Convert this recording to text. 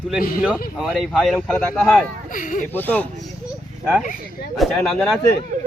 তুলে নিল আমার এই ভাই। এরকম খেলা দেখা হয় এই প্রথম। হ্যাঁ, আচ্ছা, নাম জানা আছে?